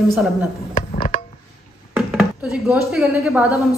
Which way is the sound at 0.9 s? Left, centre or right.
Left.